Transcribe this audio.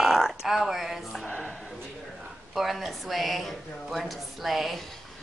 Hours. Born this way, born to slay.